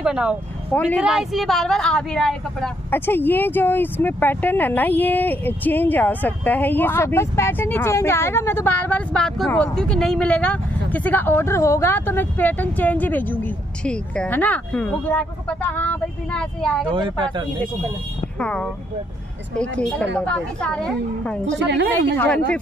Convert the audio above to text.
बनाओ, बिक रहा है इसलिए बार बार आ भी रहा है कपड़ा। अच्छा, ये जो इसमें पैटर्न है ना, ये चेंज आ सकता है, ये सभी बस पैटर्न ही चेंज आएगा। मैं तो बार बार इस बात को बोलती हूँ कि नहीं मिलेगा, किसी का ऑर्डर होगा तो मैं पैटर्न चेंज ही भेजूंगी। ठीक है, है ना? वो ग्राहकों को पता, हाँ भाई बिना ऐसे ही आएगा तेरे पास। तो ये देखो कलर, हाँ एक ही कलर काफी सारे हैं। हाँ जी।